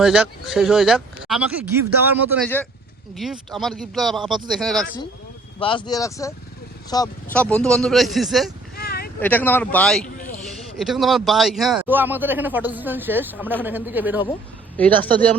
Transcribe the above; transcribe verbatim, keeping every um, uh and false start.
হয়ে যাক, শেষ হয়ে যাক। আমাকে গিফট দেওয়ার মতন এই যে গিফট, আমার গিফটটা আপাতত এখানে রাখছি, বাস দিয়ে রাখছে, সব সব বন্ধু বান্ধবরাই দিছে। এটা কিন্তু আমার বাইক, এটা কিন্তু আমার বাইক। হ্যাঁ, তো আমাদের এখানে ফটো সেশন শেষ, আমরা এখন এখান থেকে বের হবো এই রাস্তা দিয়ে।